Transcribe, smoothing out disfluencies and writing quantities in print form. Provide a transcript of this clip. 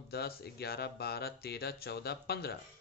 10, 11, 12, 13, 14, 15।